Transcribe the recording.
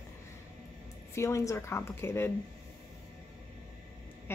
Feelings are complicated.